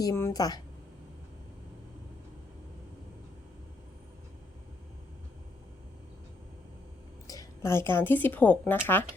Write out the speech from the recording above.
พิมพ์จ้ะ รายการที่ 16 นะคะ